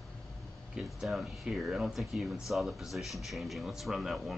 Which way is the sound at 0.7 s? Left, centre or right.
Centre.